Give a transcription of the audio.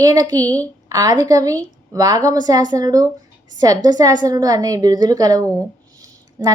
ఈయనకి ఆదికవి, వాగమ శాసనుడు, శబ్దశాసనుడు అనే బిరుదులు కలవు.